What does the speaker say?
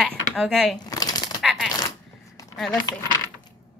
Okay. All right, let's see.